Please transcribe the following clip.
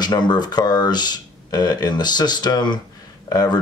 Number of cars in the system, average.